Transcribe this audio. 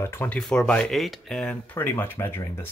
24 by 8 and pretty much measuring the